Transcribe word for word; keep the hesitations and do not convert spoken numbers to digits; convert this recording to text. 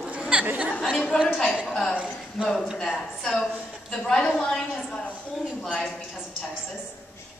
I'm in prototype uh, mode for that. So the bridal line has got a whole new life because of Texas.